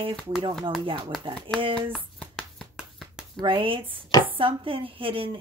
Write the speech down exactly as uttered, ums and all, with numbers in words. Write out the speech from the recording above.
We don't know yet what that is, right? Something hidden.